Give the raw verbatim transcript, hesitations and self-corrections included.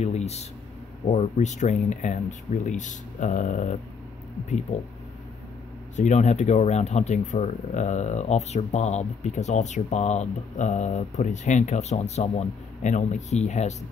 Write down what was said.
Release or restrain and release uh, people. So you don't have to go around hunting for uh, Officer Bob, because Officer Bob uh, put his handcuffs on someone and only he has